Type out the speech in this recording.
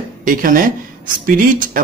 এখানে স্পিরিট।